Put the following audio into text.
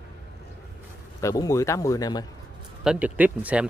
Từ 40 80 anh em ơi. Đến trực tiếp mình xem.